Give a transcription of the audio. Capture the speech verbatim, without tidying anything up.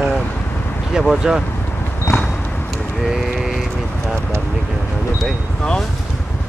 Euh, qui a pas ça? J'ai tabarnak, j'en ai bien. Ah ouais?